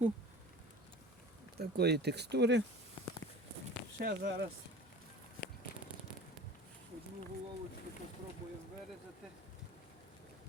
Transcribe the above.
Такої текстури. Ще зараз одну головочку попробуємо вирізати.